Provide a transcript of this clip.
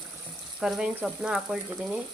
ಕರ್ಬೇವಿನ ಸೊಪ್ಪನ್ನ ಹಾಕ್ಕೊಳ್ತಿದ್ದೀನಿ.